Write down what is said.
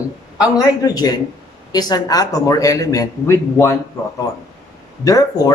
Ang hydrogen is an atom or element with one proton. Therefore,